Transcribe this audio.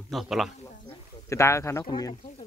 នោះប្រឡោះចដើខាងនោះក៏មាន។